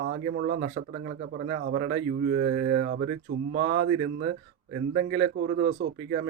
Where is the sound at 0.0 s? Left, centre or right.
Right.